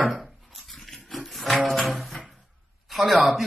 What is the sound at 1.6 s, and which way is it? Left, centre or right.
Music, centre.